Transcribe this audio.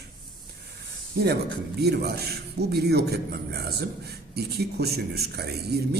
Yine bakın 1 var. Bu 1'i yok etmem lazım. 2 kosinüs kare 20.